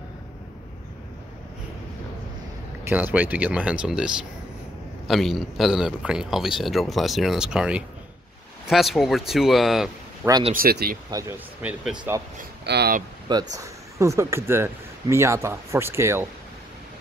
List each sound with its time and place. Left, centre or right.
2.8 s a man's voice: centre
10.2 s speech: centre
10.5 s speech: right
11.1 s speech: centre
12.4 s speech: right
13.3 s speech: centre